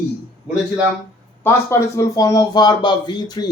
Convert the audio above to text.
বলেছিলাম past participle form of verb বা V3।